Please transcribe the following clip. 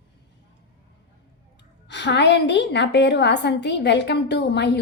Hi అండి, నా పేరు వాసంతి. Welcome to my.